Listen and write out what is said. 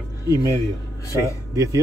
Y medio. Sí.